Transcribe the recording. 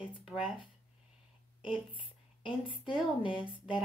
It's breath. It's in stillness that